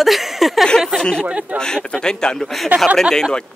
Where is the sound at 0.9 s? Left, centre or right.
Centre.